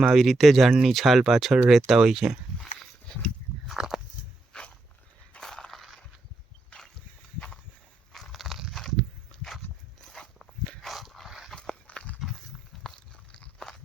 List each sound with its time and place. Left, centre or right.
0.0 s speech: centre
3.7 s a sound: centre
4.5 s dog: centre
5.4 s crushing: centre
6.7 s a sound: left
8.1 s biting: centre
9.0 s walk: centre
10.8 s dog: centre
11.5 s walk: centre
12.2 s walk: centre
12.8 s biting: centre